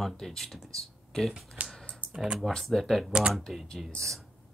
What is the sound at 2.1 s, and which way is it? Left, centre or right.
Computer keyboard, centre.